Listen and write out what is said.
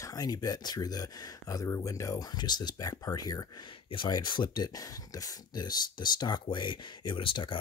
tiny bit through the rear window, just this back part here. If I had flipped it the stock way, it would have stuck out.